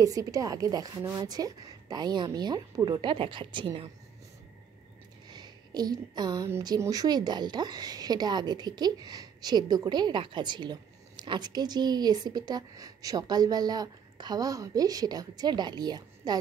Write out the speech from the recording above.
রেসিপিটা আগে দেখানো আছে, তাই আমি আর পুরোটা দেখাচ্ছি না। এই যে মুসুরির ডালটা সেটা আগে থেকেই সেদ্ধ করে রাখা ছিল। আজকে যে রেসিপিটা সকালবেলা খাওয়া হবে সেটা হচ্ছে ডালিয়া। তার